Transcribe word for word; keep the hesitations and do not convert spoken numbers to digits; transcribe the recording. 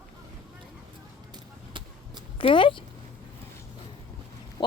Good?